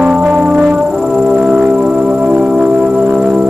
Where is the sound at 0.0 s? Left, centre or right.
Right.